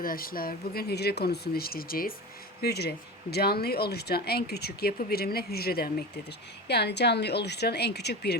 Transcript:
Arkadaşlar, bugün hücre konusunu işleyeceğiz. Hücre, canlıyı oluşturan en küçük yapı birimine hücre denmektedir. Yani canlıyı oluşturan en küçük birim.